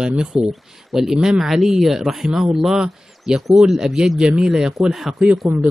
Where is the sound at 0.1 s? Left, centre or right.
Right.